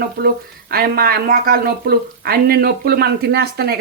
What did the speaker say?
నొప్పులు, మోకాలు నొప్పులు, అన్ని నొప్పులు మనం తినేస్తున్నాయి.